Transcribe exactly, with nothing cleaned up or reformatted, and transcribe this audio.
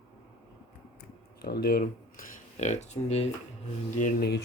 Alıyorum. Evet, şimdi diğerine geçiyorum.